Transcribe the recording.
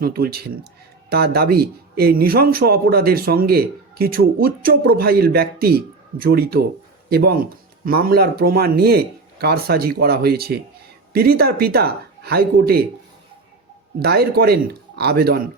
তুলছেন। তার দাবি, এই নৃশংস অপরাধের সঙ্গে কিছু উচ্চ প্রোফাইল ব্যক্তি জড়িত এবং মামলার প্রমাণ নিয়ে কারসাজি করা হয়েছে। পীড়িতার পিতা হাইকোর্টে দায়ের করেন আবেদন।